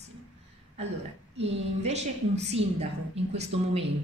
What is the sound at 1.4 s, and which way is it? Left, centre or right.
A woman's voice, centre.